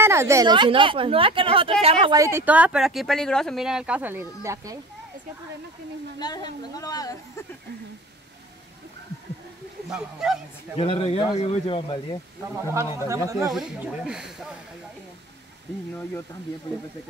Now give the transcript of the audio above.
Dele, si no, pues. No es que nosotros seamos aguaditas y todas, pero aquí es peligroso. Miren el caso de aquel. Es que el problema es que mis manos. Claro ejemplo, no lo hagan. Yo la regué porque mucho bambaleé. Cuando bambaleaste, y no, yo también, pues yo pensé que.